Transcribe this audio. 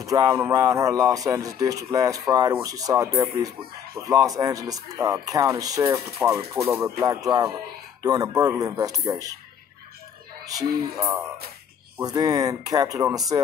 Driving around her Los Angeles district last Friday when she saw deputies with Los Angeles County Sheriff Department pull over a black driver during a burglary investigation. She was then captured on a cell.